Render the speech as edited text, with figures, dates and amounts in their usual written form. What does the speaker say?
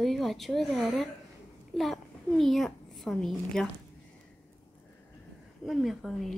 Vi faccio vedere la mia famiglia. La mia famiglia.